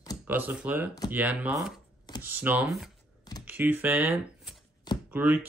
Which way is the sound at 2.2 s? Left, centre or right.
Centre.